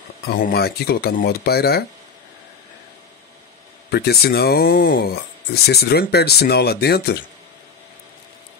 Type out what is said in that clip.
Arrumar aqui, colocar no modo pairar. Porque senão, se esse drone perde o sinal lá dentro,